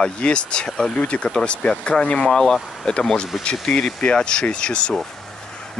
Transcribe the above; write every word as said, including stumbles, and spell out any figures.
Есть люди, которые спят крайне мало, это может быть четыре, пять, шесть часов.